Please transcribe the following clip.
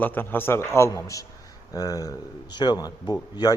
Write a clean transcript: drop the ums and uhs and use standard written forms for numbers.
Allah'tan hasar almamış. Şey olmamış. Bu yay.